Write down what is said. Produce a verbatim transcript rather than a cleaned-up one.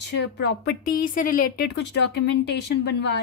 Property से related कुछ documentation बनवा।